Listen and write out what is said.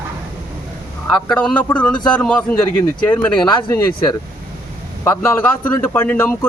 అక్కడ ఉన్నప్పుడు 2 సార్లు మోసం జరిగింది. చైర్మన్గా నాశనం చేశారు. 14 ఆస్తులుంటే 12 అమ్ముకున్నారు.